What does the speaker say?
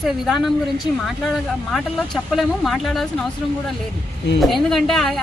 విధానం గురించి మాటల్లో చెప్పలేము, మాట్లాడాల్సిన అవసరం కూడా లేదు. ఎందుకంటే